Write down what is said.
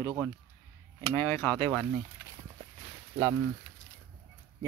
ทุกคน เห็นไหมอ้อยขาวไต้หวันนี่ ลำ